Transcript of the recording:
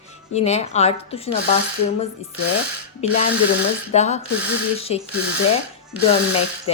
Yine artı tuşuna bastığımız ise blenderımız daha hızlı bir şekilde dönmekte.